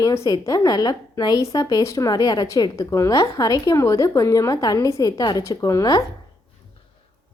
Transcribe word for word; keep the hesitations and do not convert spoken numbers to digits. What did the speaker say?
சேர்த்து நல்லா நைஸாக பேஸ்ட் மாதிரி அரைச்சி எடுத்துக்கோங்க. அரைக்கும் போது கொஞ்சமாக தண்ணி சேர்த்து அரைச்சிக்கோங்க.